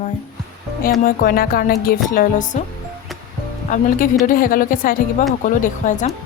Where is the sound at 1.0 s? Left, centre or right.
Left.